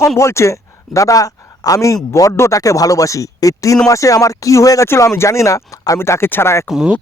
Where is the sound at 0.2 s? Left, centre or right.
Left.